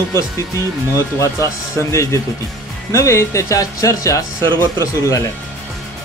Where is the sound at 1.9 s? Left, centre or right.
Left.